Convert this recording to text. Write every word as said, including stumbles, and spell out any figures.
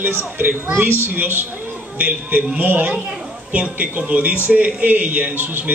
Prejuicios, del temor, porque como dice ella en sus